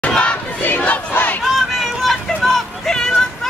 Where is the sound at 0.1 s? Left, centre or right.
Centre.